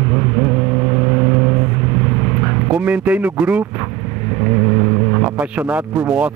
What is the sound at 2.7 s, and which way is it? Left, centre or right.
Speech, centre.